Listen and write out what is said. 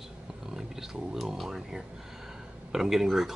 Maybe just a little more in here, but I'm getting very